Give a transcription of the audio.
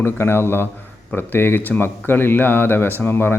കൊടുക്കണേ അല്ലാ. പ്രത്യേകിച്ച് മക്കളില്ലാതെ വിഷമം.